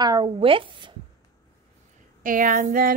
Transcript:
Our width, and then